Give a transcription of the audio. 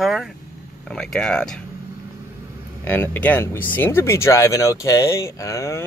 Car. Oh my God. And again, we seem to be driving okay.